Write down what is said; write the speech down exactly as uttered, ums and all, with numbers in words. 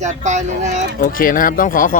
จัดไปเลยนะครับ โอเคนะครับ ต้องขอขอบ